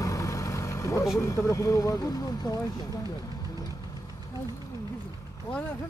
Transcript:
بقول انت بينك وبينه بقى. قول له انت وإيش عايزين ننجزه وأنا.